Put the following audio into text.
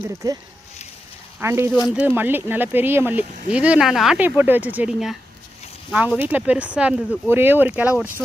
வந்திருக்கு. அண்டு இது வந்து மல்லி, நல்ல பெரிய மல்லி. இது நான் ஆட்டையை போட்டு வச்ச செடிங்க. அவங்க வீட்டில் பெருசாக இருந்தது. ஒரே ஒரு கிளை உடச்சிட்டு.